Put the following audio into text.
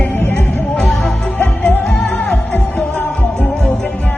เลียนหัวกันเด้อกันตัวบ่ฮู้เป็นหยั